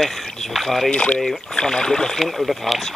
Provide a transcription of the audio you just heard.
Dus we varen eerst weer even vanaf het begin locatie.